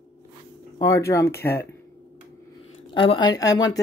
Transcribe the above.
Our drum kit. I want